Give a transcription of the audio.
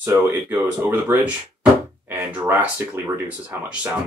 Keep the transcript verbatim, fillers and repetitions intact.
So it goes over the bridge and drastically reduces how much sound.